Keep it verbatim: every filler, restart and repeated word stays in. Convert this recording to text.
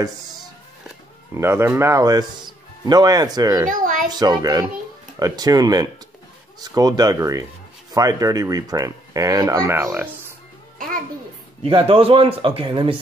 Another Malice. No answer. You know I So good. Daddy? Attunement. Skullduggery. Fight Dirty reprint. And a Malice. I have these. You got those ones? Okay, let me see.